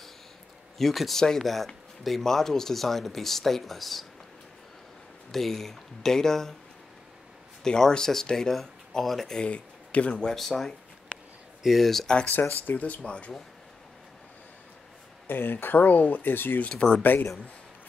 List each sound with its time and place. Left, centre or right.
0.7 s speech: centre
5.3 s speech: centre
7.6 s speech: centre
9.4 s speech: left
10.1 s speech: centre
12.6 s speech: left
15.2 s speech: left
16.6 s speech: centre
17.0 s speech: left